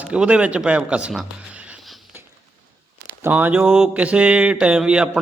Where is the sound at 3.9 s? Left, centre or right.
Right.